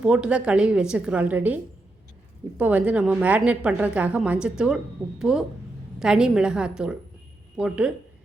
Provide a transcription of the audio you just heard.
போட்டு தான் கழுவி வச்சுருக்குறோம் ஆல்ரெடி. இப்போ வந்து நம்ம மேரினேட் பண்ணுறதுக்காக மஞ்சத்தூள், உப்பு, தனி மிளகாத்தூள் போட்டு.